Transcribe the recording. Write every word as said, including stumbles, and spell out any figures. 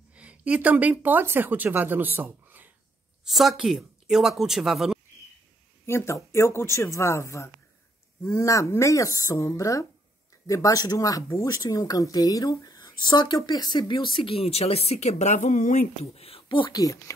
E também pode ser cultivada no sol. Só que eu a cultivava no... Então, eu cultivava na meia sombra, debaixo de um arbusto, em um canteiro. Só que eu percebi o seguinte, elas se quebravam muito. Por quê?